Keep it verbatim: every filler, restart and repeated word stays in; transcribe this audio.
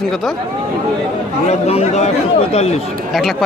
কত? দাম একশো পঁয়তাল্লিশ। এক লাখ।